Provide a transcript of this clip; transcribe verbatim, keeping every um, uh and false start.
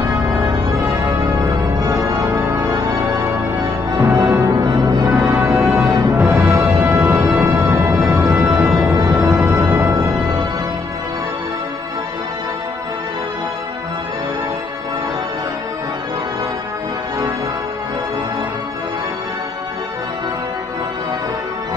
(no speech)